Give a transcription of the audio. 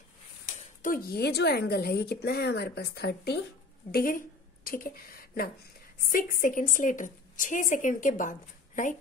तो ये जो एंगल है ये कितना है हमारे पास, 30 डिग्री, ठीक है ना। 6 seconds later, 6 second के बाद, राइट।